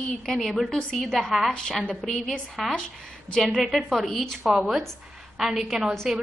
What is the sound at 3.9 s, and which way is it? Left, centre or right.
Speech, centre.